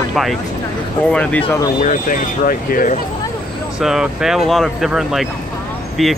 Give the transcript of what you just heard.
Bike, or one of these other weird things right here. So they have a lot of different like vehicles.